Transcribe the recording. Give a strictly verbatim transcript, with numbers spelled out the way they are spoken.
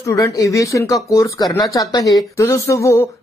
Student aviation का course करना चाहता है तो दोस्तों वो।